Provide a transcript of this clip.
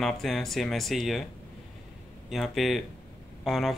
नापते हैं सेम ऐसे ही है। यहाँ पे ऑन ऑफ।